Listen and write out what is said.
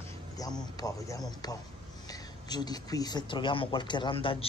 Vediamo un po', vediamo un po' giù di qui se troviamo qualche randagino.